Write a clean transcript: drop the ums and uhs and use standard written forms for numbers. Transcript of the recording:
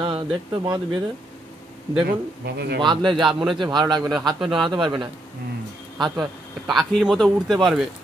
দেখতে বাঁধ বেঁধে দেখুন, বাঁধলে যা মনে হচ্ছে ভালো লাগবে না, হাত পা নাড়াতে পারবে না, হাত পা পাখির মতো উঠতে পারবে।